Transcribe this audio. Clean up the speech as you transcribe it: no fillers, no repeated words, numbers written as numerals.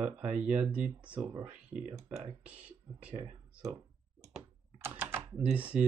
I add it over here back. Okay, so this